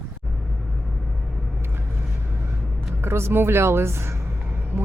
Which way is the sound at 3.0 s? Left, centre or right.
Right.